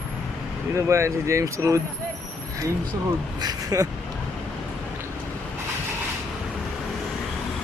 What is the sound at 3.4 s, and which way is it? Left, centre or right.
Speech, right.